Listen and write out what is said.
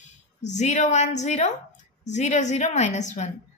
0 1 0 0 0 -1.